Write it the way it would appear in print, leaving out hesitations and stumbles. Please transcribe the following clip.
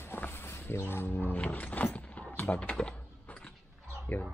Yung bag ko. Yun.